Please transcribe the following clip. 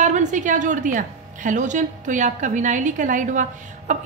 Carbon से क्या जोड़ दिया, हेलोजन, तो ये आपका विनाइलिक हैलाइड हुआ। अब